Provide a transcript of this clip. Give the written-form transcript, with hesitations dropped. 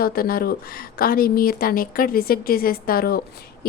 అవుతున్నారు. కానీ మీరు తను ఎక్కడ రిజెక్ట్ చేసేస్తారో.